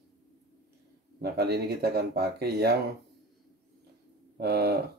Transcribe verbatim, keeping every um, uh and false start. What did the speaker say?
Nah, kali ini kita akan pakai yang eh,